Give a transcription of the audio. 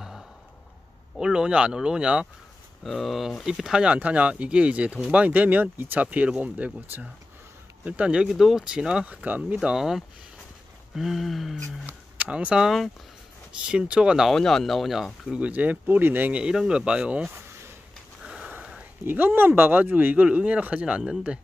올라오냐 안 올라오냐, 잎이 타냐 안 타냐, 이게 이제 동반이 되면 2차 피해를 보면 되고. 자, 일단 여기도 지나갑니다. 항상 신초가 나오냐 안 나오냐, 그리고 이제 뿌리 냉해 이런 걸 봐요. 이것만 봐가지고 이걸 응해라 하진 않는데.